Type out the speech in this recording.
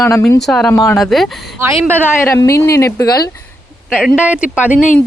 மின்சாரமானது 50,000 மின் இணைப்புகள் 2015.